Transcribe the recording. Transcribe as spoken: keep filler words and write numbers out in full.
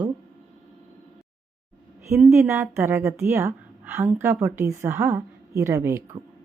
ಹಿಂದಿನ ತರಗತಿಯ ಅಂಕಪಟ್ಟಿ ಸಹ ಇರಬೇಕು.